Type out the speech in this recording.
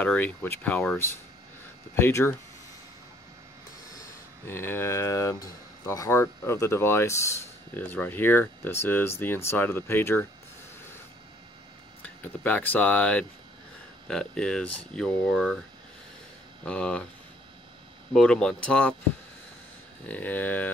Battery, which powers the pager. And the heart of the device is right here. This is the inside of the pager. At the back side, that is your modem on top, and